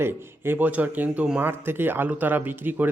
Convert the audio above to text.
এবছর কিন্তু মাঠ থেকে আলু তারা বিক্রি করে।